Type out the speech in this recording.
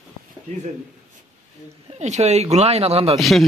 ཁྱོད་དགུན་ལ་ཡིན་ན་ད།